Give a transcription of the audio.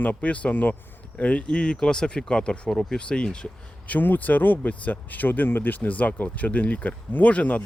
Написано і класифікатор хвороб, і все інше. Чому це робиться, що один медичний заклад чи один лікар може надати?